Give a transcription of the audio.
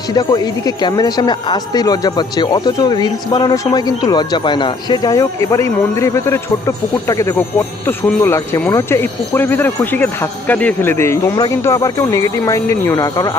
দেখো এইদিকে ক্যামেরার সামনে আসতেই লজ্জা পাচ্ছে, অথচ রিলস বানানোর সময় কিন্তু লজ্জা পায় না। সে যাই হোক, এবার এই মন্দিরের ভেতরে ছোট্ট পুকুরটাকে দেখো কত সুন্দর লাগছে, মনে হচ্ছে এই পুকুরের ভেতরে খুশিকে ধাক্কা দিয়ে ফেলে দেই। তোমরা কিন্তু আবার কেউ নেগেটিভ মাইন্ডে নিও না, কারণ।